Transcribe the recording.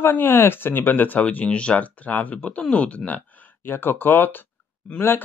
Nie chcę, nie będę cały dzień żarł trawy, bo to nudne. Jako kot mleka.